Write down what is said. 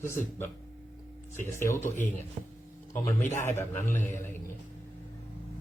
รู้สึกแบบ เสีย self ตัวเองอ่ะเพราะมันไม่ได้แบบนั้นเลยอะไรอย่างเงี้ย